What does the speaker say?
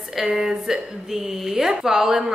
This is the Fall in